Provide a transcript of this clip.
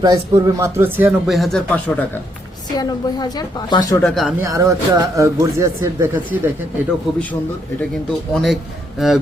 Price পড়বে মাত্র 96,500 টাকা। 96,500 টাকা। আমি আরো একটা গর্জিয়াস সেট দেখাচ্ছি, দেখেন এটাও খুবই সুন্দর। এটা কিন্তু অনেক।